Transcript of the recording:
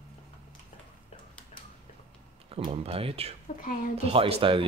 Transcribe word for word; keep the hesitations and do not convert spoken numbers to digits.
Come on, Paige. Okay, I'll just The hottest day of the